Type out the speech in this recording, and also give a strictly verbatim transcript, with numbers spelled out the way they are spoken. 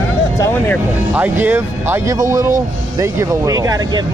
That's all I'm here for. I give, I give a little, they give a little. We gotta give.